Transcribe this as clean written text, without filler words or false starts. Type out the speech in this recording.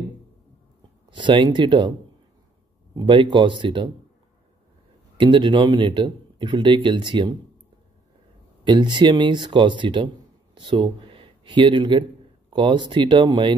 Sin theta by cos theta. In the denominator, if you take LCM, LCM is cos theta. So here you'll get cos theta minus.